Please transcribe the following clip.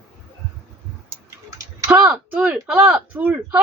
하나, 둘, 하나, 둘, 하나.